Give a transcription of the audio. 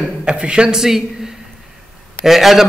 Efficiency. As a